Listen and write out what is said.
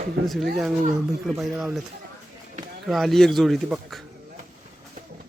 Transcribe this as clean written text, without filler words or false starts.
इकडे सगळी गँग, इकडे बाईला लावल्यात. इकडे आली एक जोडी, ती बघ.